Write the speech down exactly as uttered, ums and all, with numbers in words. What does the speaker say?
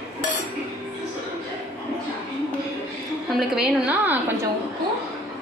நம்மளுக்கு வேணும்னா கொஞ்சம் உப்பு.